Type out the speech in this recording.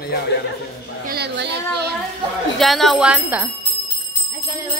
¿Qué le duele? Ya no aguanta.